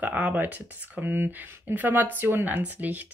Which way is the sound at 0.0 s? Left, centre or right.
Right.